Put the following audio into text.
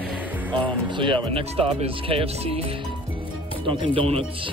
So yeah, my next stop is KFC, Dunkin' Donuts.